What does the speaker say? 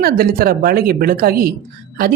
ದಲಿತರ ಬಾಳಿಗೆ ಬೆಳಕಾಗಿ.